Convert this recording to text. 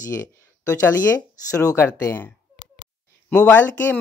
तो चलिए शुरू करते हैं। मोबाइल के।